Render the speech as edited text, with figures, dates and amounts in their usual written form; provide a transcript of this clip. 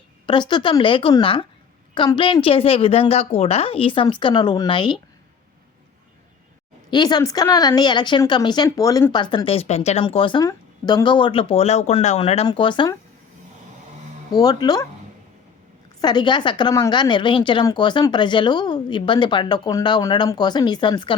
ప్రస్తుతం లేకున్నా కంప్లైంట్ చేసే విధంగా కూడా ఈ సంస్కరణలు ఉన్నాయి. ఈ సంస్కరణలన్నీ election commission polling percentage పెంచడం కోసం, దొంగ ఓట్లు పోలవకుండా ఉండడం కోసం, ఓట్లు సరిగా సక్రమంగా నిర్వహించడం కోసం, ప్రజలు ఇబ్బంది పడకుండా ఉండడం కోసం ఈ సంస్కరణ.